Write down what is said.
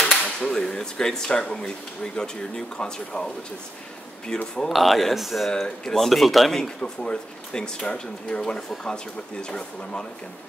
Absolutely. I mean, it's a great start when we go to your new concert hall, which is beautiful. Yes. And get a sneak wonderful timing peek before things start and hear a wonderful concert with the Israel Philharmonic and